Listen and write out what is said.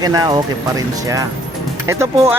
Na okay pa rin siya. Ito po.